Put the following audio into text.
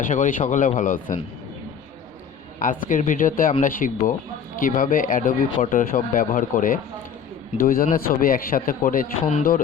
আশা করি সকলে ভালো আছেন। আজকের ভিডিওতে আমরা শিখব কিভাবে অ্যাডোবি ফটোশপ ব্যবহার করে দুইজনের ছবি একসাথে করে সুন্দর।